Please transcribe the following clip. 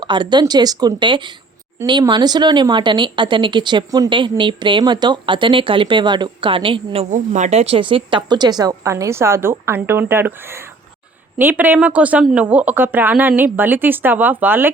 అర్థం చేసుకుంటే, నీ మనసులోని మాటని అతనికి చెప్పుంటే నీ ప్రేమతో అతనే కలిపేవాడు. కానీ నువ్వు మర్డర్ చేసి తప్పు చేశావు అని సాధు అంటూ ఉంటాడు. నీ ప్రేమ కోసం నువ్వు ఒక ప్రాణాన్ని బలి తీస్తావా? వాళ్ళ.